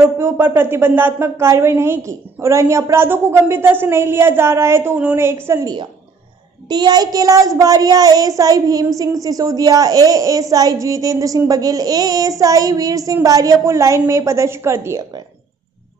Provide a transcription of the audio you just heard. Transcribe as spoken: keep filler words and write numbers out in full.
आरोपियों पर प्रतिबंधात्मक कार्रवाई नहीं की और अन्य अपराधों को गंभीरता से नहीं लिया जा रहा है तो उन्होंने एक्शन लिया। T I Kailash Baria, A S I Bhim Singh Sisodia, A S I Jitendra Singh Baghel, A S I Veer Singh Baria को लाइन में पदस्थ कर दिया गया।